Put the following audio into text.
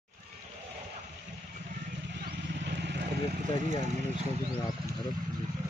Akaba ri ya ni so ra pun ro.